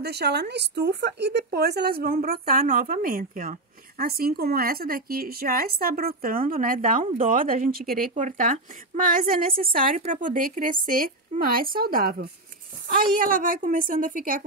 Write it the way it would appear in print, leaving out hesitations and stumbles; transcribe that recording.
Deixar lá na estufa e depois elas vão brotar novamente, ó. Assim como essa daqui já está brotando, né? Dá um dó da gente querer cortar, mas é necessário para poder crescer mais saudável. Aí ela vai começando a ficar com